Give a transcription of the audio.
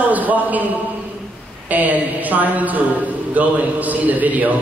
I was walking and trying to go and see the video,